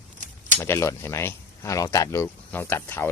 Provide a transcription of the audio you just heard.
มันจะหล่นเห็นไหมลองตัดดูลองตัดเถา